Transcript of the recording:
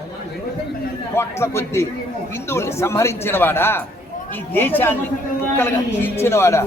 కోట్ల కొద్దీ హిందువుల్ని సంహరించిన వాడా? ఈ దేశాన్ని ముక్కలుగా చీల్చినవాడా?